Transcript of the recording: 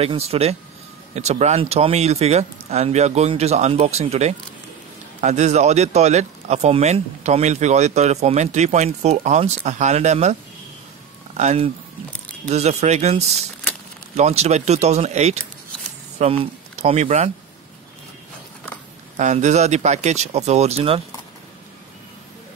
Fragrance today. It's a brand Tommy Hilfiger, and we are going to the unboxing today. And this is the Eau de Toilette for men, Tommy Hilfiger Eau de Toilette for men, 3.4 ounce, 100 ml. And this is a fragrance launched by 2008 from Tommy brand. And these are the package of the original.